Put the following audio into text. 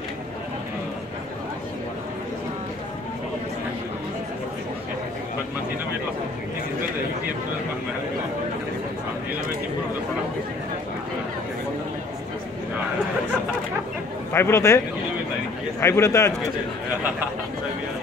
But must innovate lah. This is where the UTM students come and help you. Innovate, improve the product. Phai pura te? Phai pura ta.